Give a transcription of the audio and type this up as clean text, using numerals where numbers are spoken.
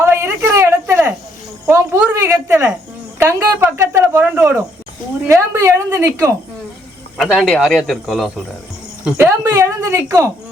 அவ இருக்கிற இடத்துல உன் பூர்வீகத்துல கங்கை பக்கத்துல புரண்டோடும் வேம்பு எழுந்து நிக்கும். அதாண்டி ஆரியா திருக்கோலம் சொல்றாரு. வேம்பு எழுந்து நிக்கும்.